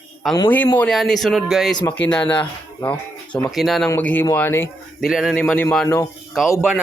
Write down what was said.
Ang muhimo ni ani sunod guys, makina na, no? So makina nang maghimo ani, dili na ni mano-mano, kauban.